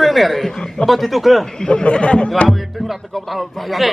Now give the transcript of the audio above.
Rene re. Apa ditugel? Nyelawe ora teko tambah bayang.